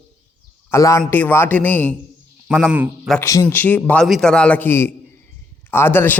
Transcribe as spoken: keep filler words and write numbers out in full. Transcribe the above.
అలాంటి వాటిని మనం రక్షించి భావితరాలకి ఆదర్శ.